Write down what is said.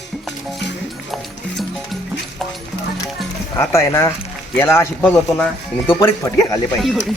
आता आहे ना, याला अशी बघतो ना आणि दुपारीच फटके खाल्ले पाहिजे.